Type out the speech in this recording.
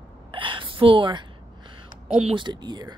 For almost a year.